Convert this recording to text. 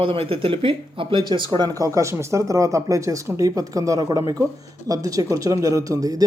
అయితే తెలిపి అప్లై చేసుకోవడానికి అవకాశం ఇస్తారు. తర్వాత అప్లై చేసుకుంటే ఈ పథకం ద్వారా కూడా మీకు లబ్ధి చేకూర్చడం జరుగుతుంది. ఇదే.